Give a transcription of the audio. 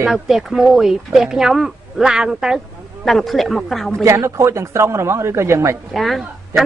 នៅផ្ទះក្មួយផ្ទះខ្ញុំឡើងទៅដឹងធ្លាក់មកក្រោមវិញ។ ផ្ទះនោះខូចទាំងស្រុងហ្មងឬក៏យ៉ាងម៉េច? ចា។